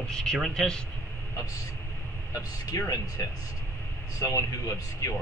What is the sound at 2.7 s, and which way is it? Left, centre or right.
Speech, left.